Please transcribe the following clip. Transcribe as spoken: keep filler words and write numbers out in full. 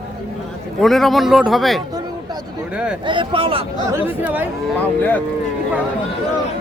পনেরো মন লোড হবে।